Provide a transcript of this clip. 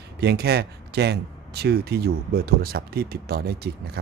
เพียงแค่แจ้งชื่อที่อยู่เบอร์โทรศัพท์ที่ติดต่อได้จริงนะครับ